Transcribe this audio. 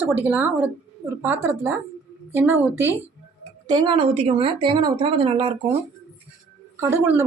கொட்டிக்கலாம். ஒரு பாத்திரத்தில் எண்ணெய் ஊற்றி தேங்காய் எண்ணெய் ஊற்றிக்கோங்க. தேங்காய் எண்ணெய் ஊற்றினா கொஞ்சம் நல்லாயிருக்கும். கடுகு உளுந்து.